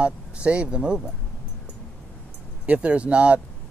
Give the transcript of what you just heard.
Save the movement. If there's not